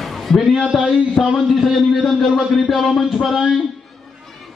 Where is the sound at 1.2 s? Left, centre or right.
Left.